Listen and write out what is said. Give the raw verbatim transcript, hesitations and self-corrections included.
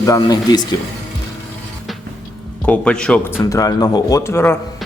Даних дисків. Ковпачок центрального отвора.